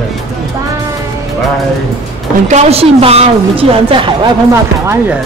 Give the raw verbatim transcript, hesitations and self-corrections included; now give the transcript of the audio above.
Bye. Bye. 很高兴吧？我们竟然在海外碰到台湾人。